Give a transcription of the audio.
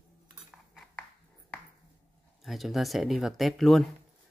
Đấy, chúng ta sẽ đi vào test luôn.